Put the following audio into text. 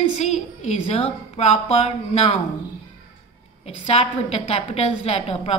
Is a proper noun. It starts with the capital letter.